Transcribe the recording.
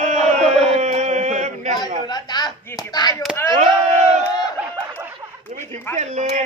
มันแน่น ได้อยู่นะจ๊ะ 20 ได้อยู่ ยังไม่ถึงเส้นเลย